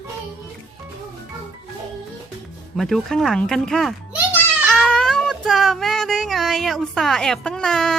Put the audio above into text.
มาดูข้างหลังกันค่ะ อ้าวเจอแม่ได้ไงอะอุตส่าห์แอบตั้งนา